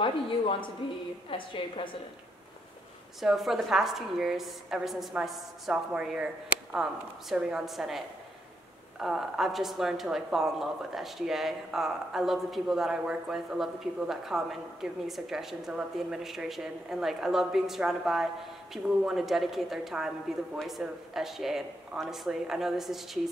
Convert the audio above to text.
Why do you want to be SGA president? So for the past 2 years, ever since my sophomore year, serving on Senate, I've just learned to fall in love with SGA. I love the people that I work with. I love the people that come and give me suggestions. I love the administration, and I love being surrounded by people who want to dedicate their time and be the voice of SGA. And honestly, I know this is cheesy.